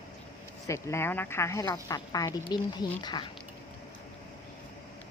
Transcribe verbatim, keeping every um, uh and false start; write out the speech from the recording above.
เสร็จแล้วนะคะ ให้เราตัดปลายริบบิ้นทิ้งค่ะ